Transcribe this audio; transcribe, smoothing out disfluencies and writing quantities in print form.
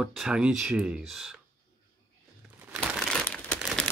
Tangy cheese.